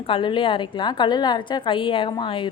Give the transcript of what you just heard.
கல்லுலேயே அரைக்கலாம். கல்லில் அரைச்சா கை ஏகமாக ஆயிரும்.